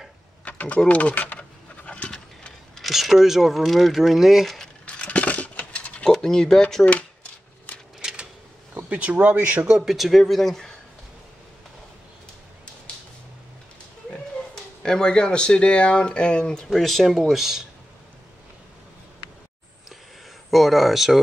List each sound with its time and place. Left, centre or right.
0.5 s speech: centre
1.9 s a sound: centre
2.8 s speech: centre
4.8 s a sound: centre
6.1 s speech: centre
8.0 s a sound: centre
8.8 s speech: right
9.7 s speech: centre
14.1 s speech: centre
20.5 s speech: centre